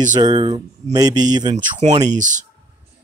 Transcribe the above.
Or maybe even 20s.